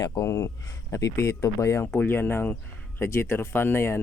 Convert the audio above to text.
Kung napipihit pa ba yung pulya ng radiator fan na yan.